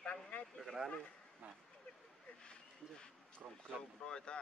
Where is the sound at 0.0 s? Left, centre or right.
Left.